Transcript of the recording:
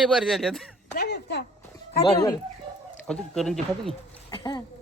बरं झाल्यात. झालेत का? बरं झालं. खातो की, करंजी खातो की.